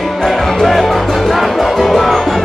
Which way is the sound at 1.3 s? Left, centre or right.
Centre.